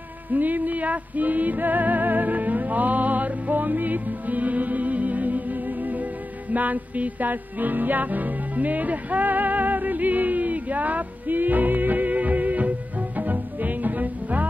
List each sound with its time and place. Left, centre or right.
0.3 s music: right